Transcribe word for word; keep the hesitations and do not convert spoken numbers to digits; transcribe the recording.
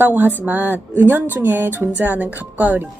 다고 하지만 은연중에 존재하는 갑과 을이.